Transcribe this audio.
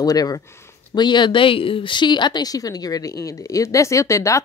Whatever. But yeah, I think she finna get ready to end it. That's if that doctor.